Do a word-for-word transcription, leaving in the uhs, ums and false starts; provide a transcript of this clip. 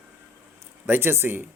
దయచేసి.